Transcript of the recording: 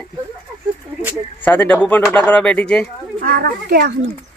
સાથે ડબ્બુ પણ રોટલા કરવા બેઠી છે.